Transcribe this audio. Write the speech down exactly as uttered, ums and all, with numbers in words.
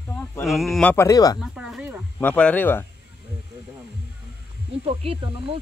Más para arriba. Más para arriba. Más para arriba. Un poquito, no mucho.